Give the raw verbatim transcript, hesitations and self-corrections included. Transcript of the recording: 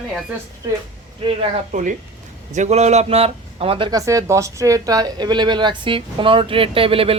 SS tray tray রাখার trolley, যেগুলো হলো আপনার আমাদের কাছে দশ ট্রেটা অ্যাভেলেবেল রাখছি, পনেরো ট্রেটা অ্যাভেলেবেল।